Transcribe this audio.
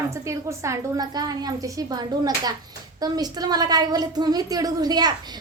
आमचं तिळगुळ सांडू नका आणि आमच्याशी भांडू नका. तर मिस्टर मला काय बोलले, तुम्ही तिळगुळ घ्या.